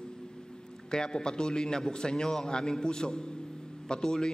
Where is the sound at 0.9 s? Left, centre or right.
Left.